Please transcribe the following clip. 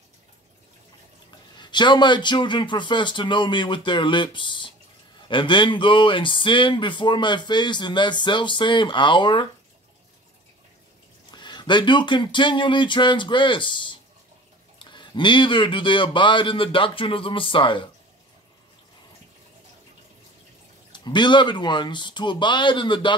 Shall my children profess to know me with their lips, and then go and sin before my face in that selfsame hour? They do continually transgress. Neither do they abide in the doctrine of the Messiah. Beloved ones, to abide in the doctrine